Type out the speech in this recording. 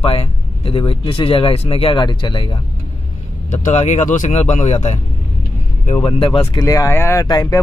पाए। ये देखो इतनी सी जगह, इसमें क्या गाड़ी चलाएगा, तब तक आगे का दो सिग्नल बंद हो जाता है। वो बंदे बस के लिए आया टाइम पे।